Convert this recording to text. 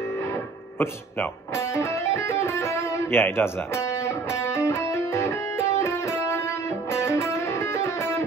Whoops, no. Yeah, he does that.